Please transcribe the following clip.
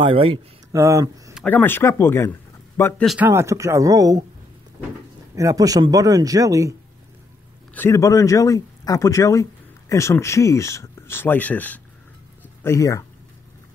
Right? I got my scrapple again, but this time I took a roll and I put some butter and jelly. See the butter and jelly? Apple jelly, and some cheese slices right here.